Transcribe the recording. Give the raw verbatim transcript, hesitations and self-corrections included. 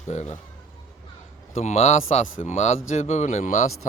করে না। তো মাছ আছে, মাছ যেভাবে নাই মাছ।